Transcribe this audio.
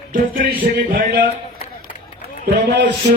दुसरी सेमीफायनल, प्रमोद.